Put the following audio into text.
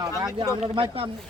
আমরা মাইক।